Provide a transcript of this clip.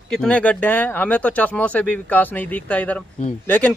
कितने गड्ढे हैं, हमें तो चश्मों से भी विकास नहीं दिखता इधर। लेकिन।